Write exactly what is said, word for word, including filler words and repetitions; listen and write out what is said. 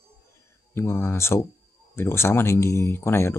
nhưng mà xấu. Về độ sáng màn hình thì con này ở độ.